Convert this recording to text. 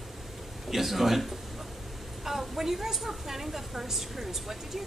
Yes, go ahead. When you guys were planning the first cruise, what did you